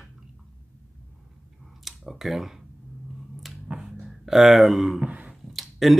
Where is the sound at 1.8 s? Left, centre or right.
Centre.